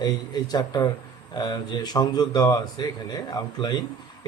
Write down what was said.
এই চারটার যে সংযোগ দেওয়া আছে এখানে আউটলাইন।